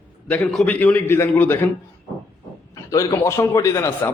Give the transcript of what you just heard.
দেখেন খুবই ইউনিক ডিজাইনগুলো দেখেন। তো এরকম অসংখ্য ডিজাইন আছে।